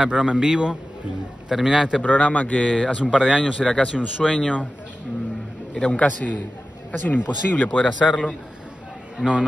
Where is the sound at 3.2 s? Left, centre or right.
Centre.